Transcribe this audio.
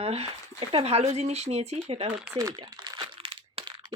একটা ভালো জিনিস নিয়েছি, সেটা হচ্ছে এইটা।